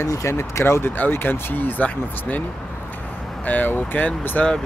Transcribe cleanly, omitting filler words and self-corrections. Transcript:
كانت crowded قوي، كان في زحمة في اسناني، وكان بسبب.